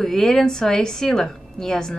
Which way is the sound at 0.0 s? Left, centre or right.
Centre.